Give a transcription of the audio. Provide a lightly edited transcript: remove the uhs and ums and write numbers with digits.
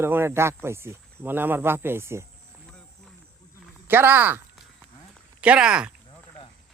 এরকম একটা ডাক পাইছি, মানে আমার বাপে আইছে। কেরা কেরা?